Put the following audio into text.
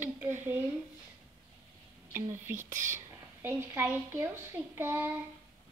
Schieten, Vince. En mijn fiets. Vince, ga je keel schieten.